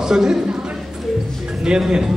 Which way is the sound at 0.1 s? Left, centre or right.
Centre.